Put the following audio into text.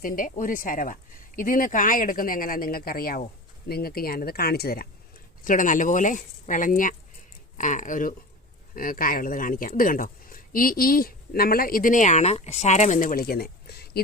ഇതിന്റെ ഒരു ശരവ. ഇതിൽ നിന്ന് കായ എടുക്കുന്നത് എങ്ങനെയാണെന്ന് നിങ്ങൾക്കറിയാവോ? നിങ്ങൾക്ക് ഞാനത് കാണിച്ചു തരാം. ഇച്ചിരി നല്ലപോലെ വിളഞ്ഞ ഒരു കായുള്ളത് കാണിക്കാം. ഇത് കണ്ടോ, ഈ നമ്മൾ ഇതിനെയാണ് ശരമെന്ന് വിളിക്കുന്നത്.